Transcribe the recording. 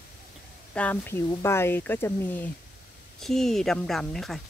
ตามผิวใบก็จะมี ขี้ดำๆเนี่ยค่ะ